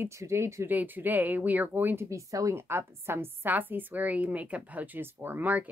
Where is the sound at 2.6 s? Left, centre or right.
Right.